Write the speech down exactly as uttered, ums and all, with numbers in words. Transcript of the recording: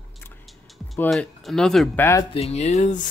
But another bad thing is,